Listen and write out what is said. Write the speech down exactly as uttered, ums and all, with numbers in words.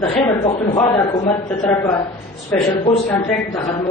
د خیبر پښتونخوا د حکومت د طرفه سپیشل پوسټ کانټریکټ د ختمولو.